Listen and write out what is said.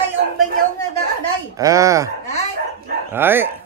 Ông Bình ông đã ở đây. À. Đấy. Đấy.